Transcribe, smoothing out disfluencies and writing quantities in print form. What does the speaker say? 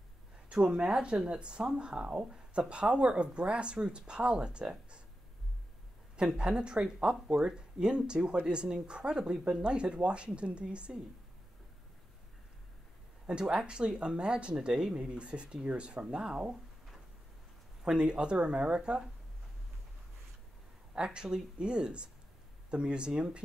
To imagine that somehow the power of grassroots politics can penetrate upward into what is an incredibly benighted Washington, D.C. And to actually imagine a day, maybe 50 years from now, when the other America actually is the museum